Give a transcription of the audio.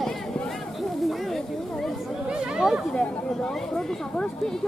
Όχι ρε, εδώ πρώτος αγώνας και.